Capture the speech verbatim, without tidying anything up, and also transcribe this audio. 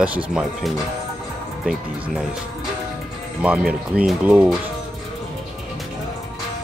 That's just my opinion. I think these nice. Remind me of the green glows.